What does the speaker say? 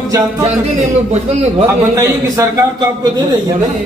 जानते नहीं हम लोग बचपन में घर। आप बताइए कि सरकार तो आपको दे रही है ना।